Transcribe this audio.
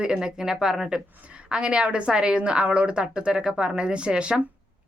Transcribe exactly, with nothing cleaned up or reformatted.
എന്നൊക്കെ ഇങ്ങനെ പറഞ്ഞിട്ട് അങ്ങനെ അവിടെ സരയുന്നു അവളോട് തട്ടുത്തരൊക്കെ പറഞ്ഞതിന് ശേഷം.